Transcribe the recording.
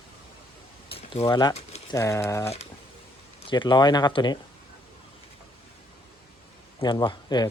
ตัวละ700นะครับตัวนี้ เงินวะเออ